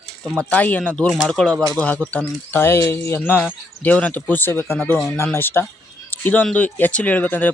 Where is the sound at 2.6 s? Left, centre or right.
Left.